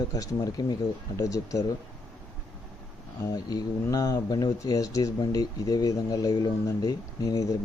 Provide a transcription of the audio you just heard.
కస్టమర్కి మీకు అడ్రస్ చెప్తారు. ఈ ఉన్న బండి వచ్చి ఎస్డీస్ బండి ఇదే విధంగా లైవ్లో ఉందండి. నేను ఇది.